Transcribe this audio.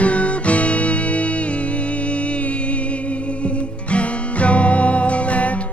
Be, and all at